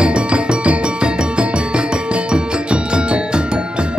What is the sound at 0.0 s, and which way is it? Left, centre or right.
Music, right.